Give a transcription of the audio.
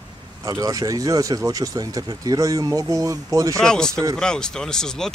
Ali vaše izjave se zločesto interpretiraju i mogu podići atmosferu. U pravu ste, one se